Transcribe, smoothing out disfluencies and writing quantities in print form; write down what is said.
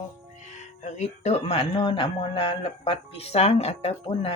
Hari tok Mak Noh nak mola lepat pisang ataupun.